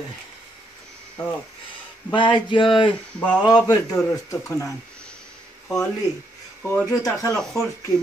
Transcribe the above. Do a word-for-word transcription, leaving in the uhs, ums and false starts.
بعد جای با آب درست کنن. خالی. خواجو تا خیلی خشک.